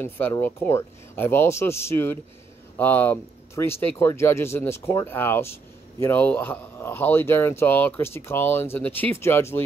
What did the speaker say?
In federal court. I've also sued 3 state court judges in this courthouse, you know, Holly Derenthal, Christy Collins, and the chief judge, Lee